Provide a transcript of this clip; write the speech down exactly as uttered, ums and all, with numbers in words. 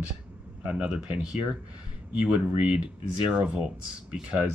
Another pin here, you would read zero volts because